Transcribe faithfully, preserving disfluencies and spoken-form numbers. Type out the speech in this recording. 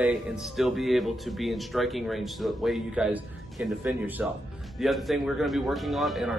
And still be able to be in striking range so that way you guys can defend yourself. The other thing we're gonna be working on in our